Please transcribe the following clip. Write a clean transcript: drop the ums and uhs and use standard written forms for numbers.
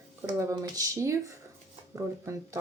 Королева мечів, король.